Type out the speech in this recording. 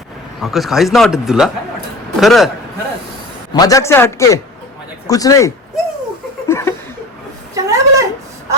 आकाश, काहीच नाही वाटत तुला? खरं? मजाक से हटके कुछ नहीं.